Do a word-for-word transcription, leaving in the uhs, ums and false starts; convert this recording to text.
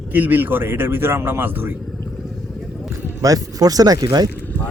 কিলবিল করে, এটার ভিতরে আমরা মাছ ধরি। ভাই পড়ছে নাকি ভাই?